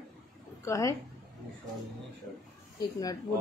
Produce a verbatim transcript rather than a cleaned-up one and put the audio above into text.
का है, एक मिनट वो।